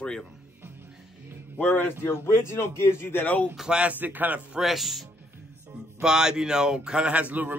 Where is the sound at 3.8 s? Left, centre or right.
Right.